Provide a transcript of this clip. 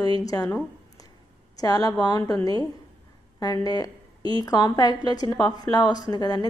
చూపించాను, చాలా బాగుంటుంది. అండ్ ఈ కాంపాక్ట్లో చిన్న పఫ్లా వస్తుంది కదండి,